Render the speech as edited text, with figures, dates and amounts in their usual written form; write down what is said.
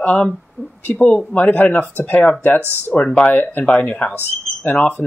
People might have had enough to pay off debts or buy a new house. And often